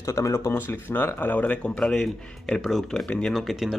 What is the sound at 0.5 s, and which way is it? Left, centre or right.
Speech, left.